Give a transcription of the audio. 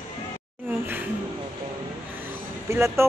Pila to?